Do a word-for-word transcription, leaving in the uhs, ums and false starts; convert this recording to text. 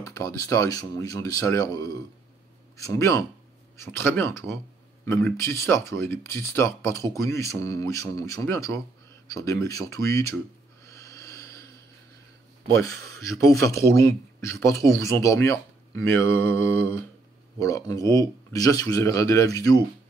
La plupart des stars, ils, sont, ils ont des salaires, euh, ils sont bien, ils sont très bien, tu vois. Même les petites stars, tu vois, il y a des petites stars pas trop connues, ils sont, ils sont, ils sont bien, tu vois. Genre des mecs sur Twitch. Euh. Bref, je vais pas vous faire trop long, je vais pas trop vous endormir, mais euh, voilà, en gros, déjà si vous avez regardé la vidéo,